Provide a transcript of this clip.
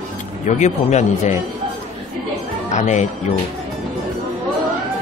여기 보면 이제 안에 요